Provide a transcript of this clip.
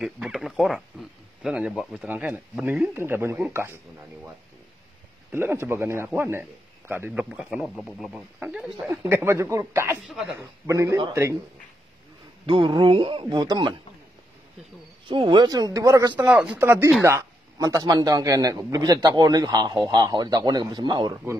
Butek nek ora. Lah nyoba wis tekan kene. Bening lintring kayak banyu kulkas. Delok kan coba gane aku aneh. Kadi blek-blek kan blek blek blek. Kayak baju kulkas. Bening lintring. Durung bu temen. Suwe sing diwara setengah dina. Mentas mantang kene, belum bisa ditakoni ha ho ha ho ditakoni bisa maur.